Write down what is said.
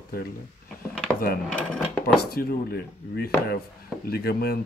Then posteriorly we have ligamentum.